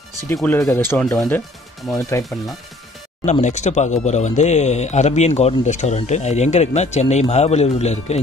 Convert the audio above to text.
சிட்டிக்குள்ளே இருக்க ரெஸ்டாரண்ட்டை வந்து நம்ம வந்து ட்ரை பண்ணலாம். நம்ம நெக்ஸ்ட்டு பார்க்க போகிற வந்து Arabian garden restaurant. இது எங்கே இருக்குன்னா சென்னை மகாபலிபுரத்தில் இருக்குது.